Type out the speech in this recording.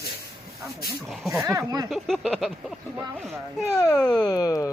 ตามผมมันแก่เว้ย ว่ามันอะไร เออ